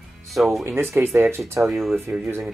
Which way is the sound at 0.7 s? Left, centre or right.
Right.